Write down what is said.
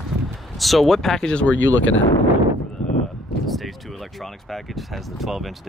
So what packages were you looking at? For the stage 2 electronics package, has the 12-inch.